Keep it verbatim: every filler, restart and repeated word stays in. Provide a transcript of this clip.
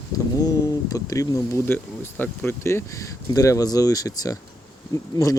Тому потрібно буде ось так пройти. Дерева залишаться. Можна.